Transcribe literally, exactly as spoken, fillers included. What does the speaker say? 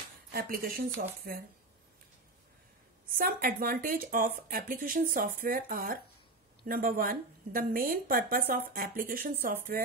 Application software. Some advantage of application software are, number one, the main purpose of application software.